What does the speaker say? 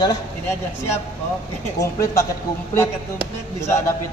Lah. Ini aja, siap. Oke. Komplit, paket komplit. Paket komplit bisa. Sudah ada.